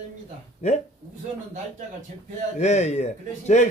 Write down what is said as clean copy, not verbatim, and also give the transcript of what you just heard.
됩니다. 예? 우선은 날짜가 잡혀야 돼. 예, 예. 제일.